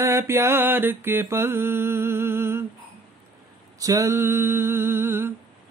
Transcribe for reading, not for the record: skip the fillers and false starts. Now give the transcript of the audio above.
प्यार के पल। चल।